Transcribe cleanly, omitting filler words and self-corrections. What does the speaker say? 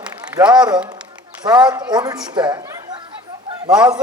Yarın saat 13'te Nazım.